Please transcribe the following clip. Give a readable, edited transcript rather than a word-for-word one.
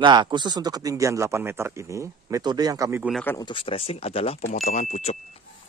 Nah, khusus untuk ketinggian 8 meter ini, metode yang kami gunakan untuk stressing adalah pemotongan pucuk.